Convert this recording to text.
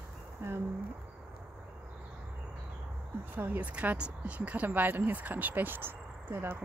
Sorry, ich bin gerade im Wald und hier ist gerade ein Specht, der da